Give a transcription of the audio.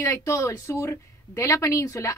Y todo el sur de la península.